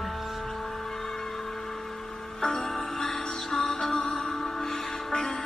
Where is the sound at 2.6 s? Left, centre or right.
Centre.